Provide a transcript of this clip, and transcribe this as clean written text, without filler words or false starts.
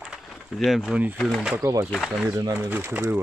Wiedziałem, że oni się będą pakować, już tam jeden namiot jeszcze był.